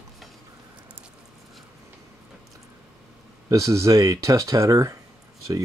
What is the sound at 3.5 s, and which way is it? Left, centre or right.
Speech, right.